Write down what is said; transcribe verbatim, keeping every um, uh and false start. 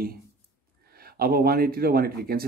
अब one eighty र one eighty cancel.